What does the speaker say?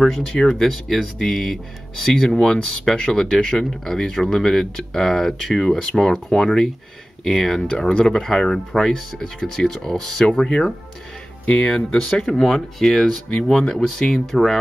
Versions here. This is the Season 1 Special Edition. These are limited to a smaller quantity and are a little bit higher in price. As you can see, it's all silver here. And the second one is the one that was seen throughout.